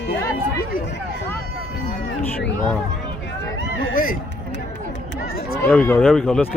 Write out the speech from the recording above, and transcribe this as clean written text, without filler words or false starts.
Sure are. No way. There we go. There we go. Let's go.